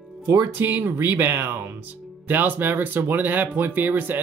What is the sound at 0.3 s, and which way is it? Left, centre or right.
Speech, right.